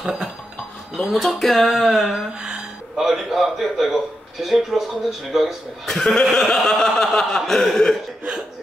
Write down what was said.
너무 착해. 안 되겠다 이거. 디즈니 플러스 컨텐츠 리뷰하겠습니다.